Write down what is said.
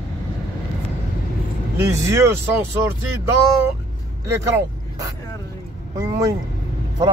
Les yeux sont sortis dans l'écran. Oui.